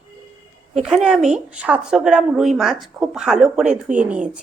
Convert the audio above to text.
এখানে আমি 700 গ্রাম রুই মাছ খুব ভালো করে ধুয়ে নিয়েছি।